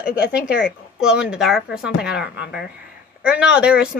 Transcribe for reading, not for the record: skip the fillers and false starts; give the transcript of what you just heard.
I think they were glow in the dark or something. I don't remember. Or no, they were